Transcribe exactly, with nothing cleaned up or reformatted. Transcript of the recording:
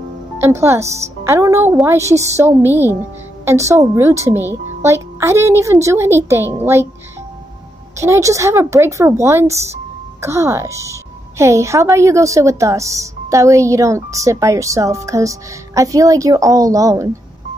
And plus, I don't know why she's so mean and so rude to me. Like, I didn't even do anything. Like, can I just have a break for once? Gosh. Hey, how about you go sit with us? That way you don't sit by yourself, 'cause I feel like you're all alone.